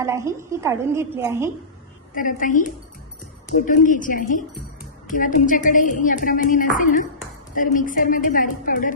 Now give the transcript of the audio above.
आहे ही काढून घेतली आहे. तर आता ही कुटून घ्यायची आहे किंवा तुमच्याकडे याप्रमाणे नसेल ना तर मिक्सरमध्ये बारीक पावडर.